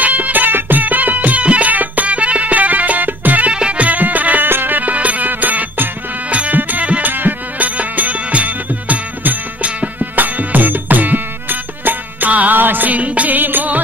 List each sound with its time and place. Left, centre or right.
0.0 s music: right